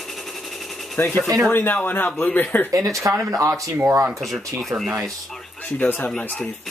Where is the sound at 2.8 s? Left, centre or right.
Right.